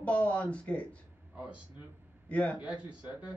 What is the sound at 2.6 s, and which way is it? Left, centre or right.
Speech, centre.